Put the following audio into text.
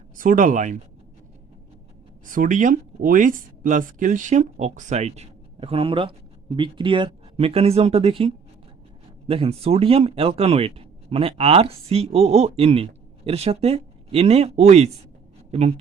Soda lime, sodium OH plus calcium oxide. এখন আমরা বিক্রিয়ার মেকানিজমটা দেখি। দেখেন, সোডিয়াম অ্যালকানোয়েট মানে RCOONa এর সাথে NaOH এবং